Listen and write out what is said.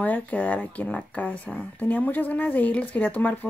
Voy a quedar aquí en la casa. Tenía muchas ganas de ir, les quería tomar fotos.